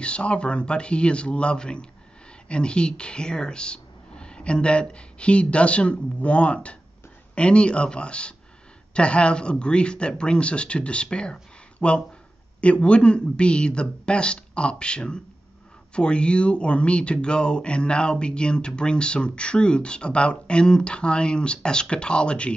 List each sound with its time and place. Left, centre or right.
0.0 s speech: left